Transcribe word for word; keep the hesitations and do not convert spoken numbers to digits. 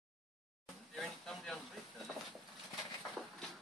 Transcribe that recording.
Is there any come down the beach, are there?